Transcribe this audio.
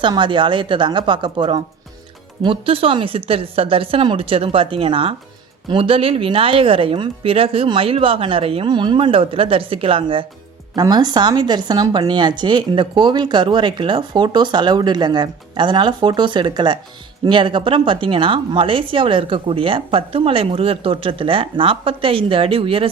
சமாதி ஆலயத்தை தாங்க பார்க்க போகிறோம். முத்துசுவாமி சித்தர் தரிசனம் முடித்ததும் பார்த்தீங்கன்னா முதலில் விநாயகரையும் பிறகு மயில் வாகனரையும் முன்மண்டபத்தில் தரிசிக்கலாங்க. நம்ம சாமி தரிசனம் பண்ணியாச்சு. இந்த கோவில் கருவறைக்குள்ளே ஃபோட்டோஸ் அலவுடு இல்லைங்க, அதனால் ஃபோட்டோஸ் எடுக்கலை. இங்கே அதுக்கப்புறம் பார்த்தீங்கன்னா மலேசியாவில் இருக்கக்கூடிய பத்துமலை முருகர் தோற்றத்தில் 45 அடி உயர.